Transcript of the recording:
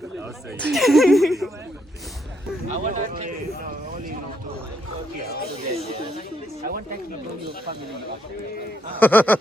I want to take you to your family.